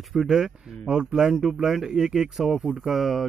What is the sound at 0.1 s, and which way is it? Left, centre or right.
Speech, centre.